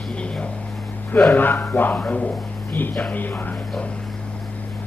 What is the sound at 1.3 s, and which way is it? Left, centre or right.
Speech, left.